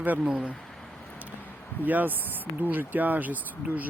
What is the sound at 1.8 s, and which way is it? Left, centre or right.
Speech, right.